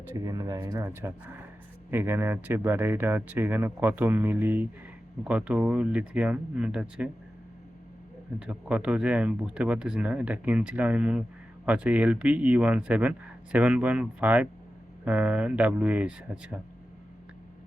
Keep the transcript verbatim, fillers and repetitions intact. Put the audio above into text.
কিনা জানি না। আচ্ছা, এখানে হচ্ছে ব্যাটারিটা হচ্ছে এখানে কত মিলি, কত লিথিয়াম এটা হচ্ছে, আচ্ছা কত যে আমি বুঝতে পারতেছি না। এটা কিনছিলাম আমি মনে, আচ্ছা L P E one seven seven point five W H. আচ্ছা।